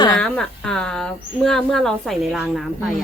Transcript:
น้ำอ่ะเมื่อเราใส่ในรางน้ำไป